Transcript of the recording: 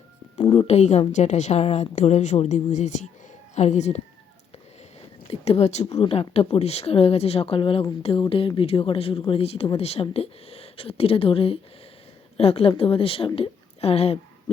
পুরোটাই গামছাটা সারা রাত ধরে আমি সর্দি মুছেছি, আর কিছু না। দেখতে পাচ্ছ পুরো নাকটা পরিষ্কার হয়ে গেছে। সকালবেলা ঘুম থেকে উঠে আমি ভিডিও করা শুরু করে দিয়েছি তোমাদের সামনে, সত্যিটা ধরে রাখলাম তোমাদের সামনে। আর হ্যাঁ।